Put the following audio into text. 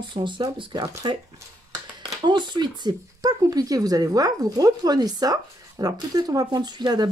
Sens-là, parce qu'après... Ensuite, c'est pas compliqué, vous allez voir, vous reprenez ça. Alors, peut-être on va prendre celui-là d'abord.